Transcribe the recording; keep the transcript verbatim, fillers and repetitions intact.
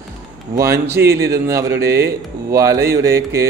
വഞ്ചിയിലിരുന്ന് അവരുടെ വലയുടെ.